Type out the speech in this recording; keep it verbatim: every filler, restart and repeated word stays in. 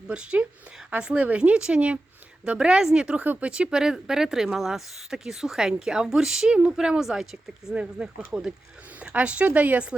Борщі, а сливи гнічені, добрезні, трохи в печі пере- перетримала, с- такі сухенькі. А в борщі, ну прямо зайчик такий з них, з них виходить. А що дає слива?